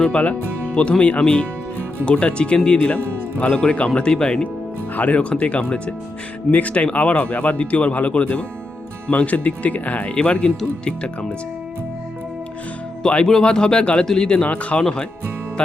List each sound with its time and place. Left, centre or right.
0.1 s speech: left
4.9 s speech: left
13.1 s speech: centre
14.3 s speech: left